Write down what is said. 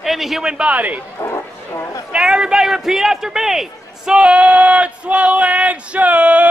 In the human body. Now everybody repeat after me. Sword swallowing show!